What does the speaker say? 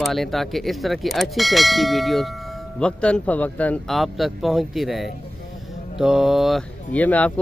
लें ताकि इस तरह की अच्छी से अच्छी वीडियोस वक्तन फ़वक्तन आप तक पहुंचती रहे। तो ये मैं आपको।